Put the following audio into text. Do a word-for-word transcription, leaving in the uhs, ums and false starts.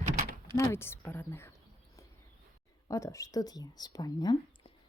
Навіть з парадних. Отож, тут є спальня.